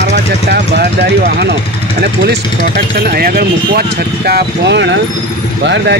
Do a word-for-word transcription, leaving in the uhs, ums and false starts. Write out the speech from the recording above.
મારવા છતાં ભારદારી વાહનો અને પોલીસ પ્રોટેક્શન અહીંયા આગળ મૂકવા છતાં પણ ભારદારી.